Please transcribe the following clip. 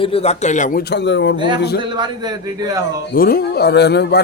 ধাক্কাইলাম, ওই সঞ্জয় আমার ফোন দিছে। ধরু আর এখানে।